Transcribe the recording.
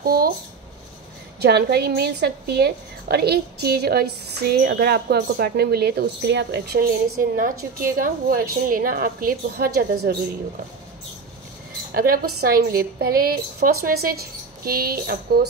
को जानकारी मिल सकती है। और एक चीज़ इससे अगर आपको आपका पार्टनर मिले तो उसके लिए आप एक्शन लेने से ना चूकिएगा, वो एक्शन लेना आपके लिए बहुत ज़्यादा ज़रूरी होगा। अगर आपको साइन मिले, पहले फर्स्ट मैसेज कि आपको।